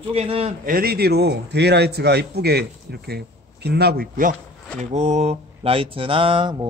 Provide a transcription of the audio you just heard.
이쪽에는 LED로 데이라이트가 이쁘게 이렇게 빛나고 있고요. 그리고 라이트나 뭐